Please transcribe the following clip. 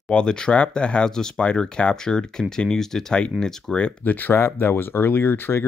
While the trap that has the spider captured continues to tighten its grip, the trap that was earlier triggered